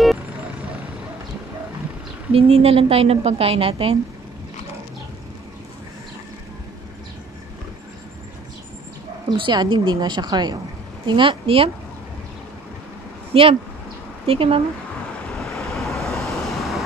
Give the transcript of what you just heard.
Bindi na lang tayo ng pagkain natin. Tapos si Ading, di nga siya kayo. Di nga, Liam. Liam, di kay mama.